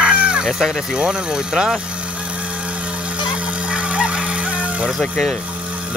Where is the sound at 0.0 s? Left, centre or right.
Centre.